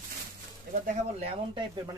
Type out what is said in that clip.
এবার দেখাবো লেমন টাইপের, মানে।